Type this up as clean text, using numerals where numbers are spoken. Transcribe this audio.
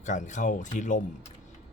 การเข้าที่ร่ม